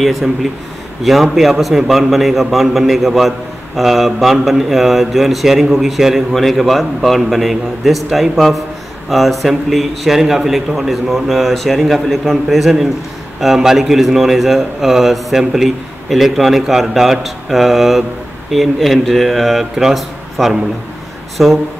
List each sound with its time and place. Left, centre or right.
1.0 s a man's voice: centre